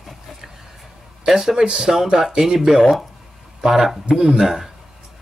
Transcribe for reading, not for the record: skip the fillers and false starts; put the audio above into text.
Essa é uma edição da NBO para Duna.